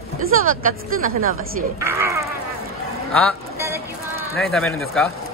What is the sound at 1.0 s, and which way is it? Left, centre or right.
Speech, right.